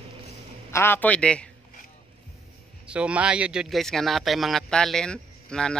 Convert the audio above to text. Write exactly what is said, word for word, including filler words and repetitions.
Ah, pwede. So maayo jud guys nga naatay mga talent na.